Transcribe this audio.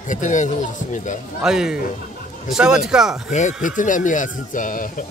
베트남에서 오셨습니다. 아이, สวัสดีค่ะ. 베트남이야 진짜.